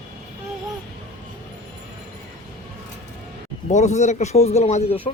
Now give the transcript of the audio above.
বড় সাইজের একটা সবুজ গলা মাদি দর্শক।